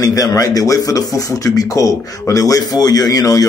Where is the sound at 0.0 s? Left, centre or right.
Left.